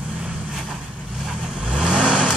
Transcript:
(no speech)